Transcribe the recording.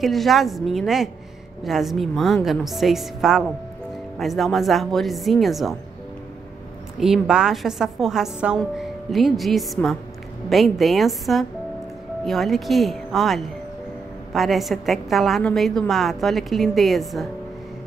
Aquele jasmim, né? Jasmim manga, não sei se falam, mas dá umas arvorezinhas, ó. E embaixo essa forração lindíssima, bem densa. E olha aqui, olha, parece até que tá lá no meio do mato, olha que lindeza.